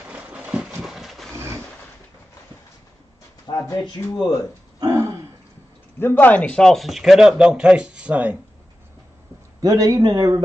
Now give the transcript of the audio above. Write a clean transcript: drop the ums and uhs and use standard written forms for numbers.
I bet you would. Them Vienna sausage cut up don't taste the same. Good evening, everybody.